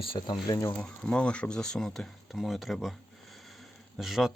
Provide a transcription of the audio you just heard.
Місця там для нього мало, щоб засунути, тому його треба зжати.